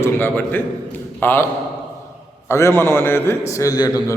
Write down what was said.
కాబట్టి అవే మనం అనేది సేల్ చేయడం జరుగుతుంది.